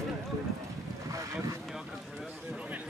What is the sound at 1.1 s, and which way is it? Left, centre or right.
Boat, right.